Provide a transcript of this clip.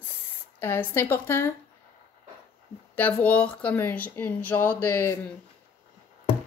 C'est important d'avoir comme une genre de.